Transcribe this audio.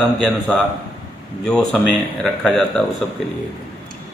के अनुसार जो समय रखा जाता है वो सबके लिए।